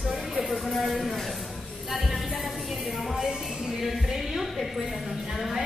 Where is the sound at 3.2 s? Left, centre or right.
Centre.